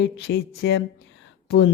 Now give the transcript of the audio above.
വീക്ഷിച്ച്.